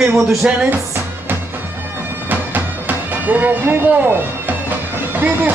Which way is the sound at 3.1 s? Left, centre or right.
Right.